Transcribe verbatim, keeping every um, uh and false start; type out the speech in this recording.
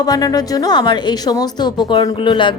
বানানোর জন্য আমার এই সমস্ত উপকরণগুলো লাগবে।